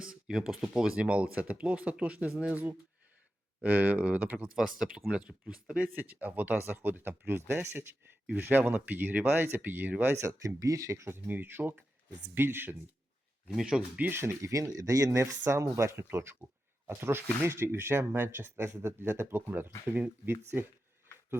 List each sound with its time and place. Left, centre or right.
0.0 s a sound: centre
0.8 s speech: centre
3.6 s speech: right
4.5 s speech: centre; by 10.2 s right
10.2 s speech: right
11.3 s speech: right
13.5 s speech: centre
14.1 s speech: right
14.5 s speech: right